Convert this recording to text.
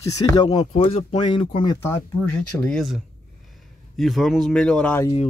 Esqueci de alguma coisa, põe aí no comentário, por gentileza. E vamos melhorar aí.